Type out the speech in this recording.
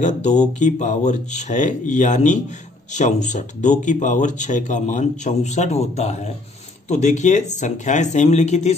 2 की पावर 6 यानी 64, 2 की पावर 6 का मान 64 होता है। तो देखिए संख्याएं सेम लिखी थी।